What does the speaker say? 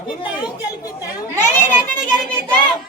నవీన్ అన్నని గెలిపిద్దాం.